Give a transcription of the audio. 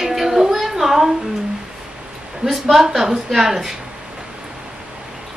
Trứng muối ngon. Ừ. With butter, with garlic.